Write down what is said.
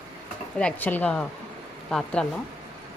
ఇది యాక్చువల్గా రాత్రి అన్నం.